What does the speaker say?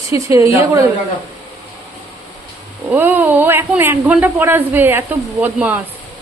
ইয়ে করে দেবে। ও এখন 1 ঘন্টা পর আসবে, এত বদমাস।